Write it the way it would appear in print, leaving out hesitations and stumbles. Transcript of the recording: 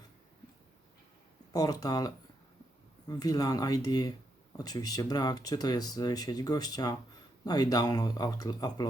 Portal, VLAN ID, oczywiście brak, czy to jest sieć gościa, no i download, upload.